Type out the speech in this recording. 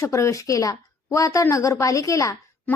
प्रवेश केला व आता नगरपालिकेला.